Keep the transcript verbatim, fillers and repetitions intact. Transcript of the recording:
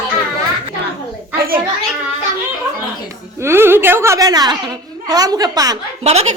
হুম, কেউ খাবে না, সবার মুখে পান। বাবাকে।